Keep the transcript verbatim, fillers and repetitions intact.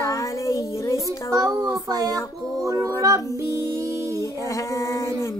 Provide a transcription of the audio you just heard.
عليه رزقه فيقول ربي أهانن.